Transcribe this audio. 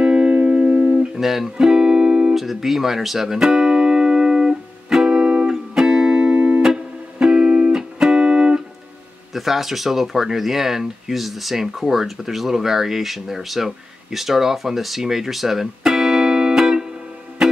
And then to the B minor 7. The faster solo part near the end uses the same chords, but there's a little variation there. So you start off on the C major 7.